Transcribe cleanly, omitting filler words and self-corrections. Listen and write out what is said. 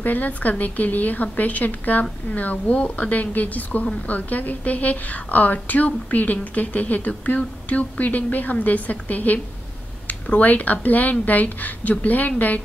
Balance करने के लिए हम पेशेंट का वो देंगे जिसको हम क्या कहते हैं, ट्यूब फीडिंग कहते हैं। तो ट्यूब फीडिंग भी हम दे सकते हैं। Provide a bland diet, जो ब्लैंड डाइट।